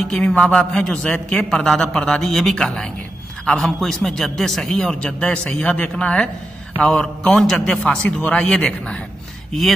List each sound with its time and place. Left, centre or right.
0.2 s a man's voice: centre